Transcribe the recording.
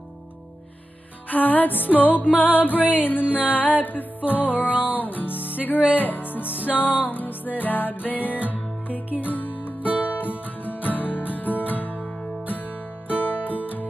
I'd smoked my brain the night before on cigarettes and songs that I'd been picking.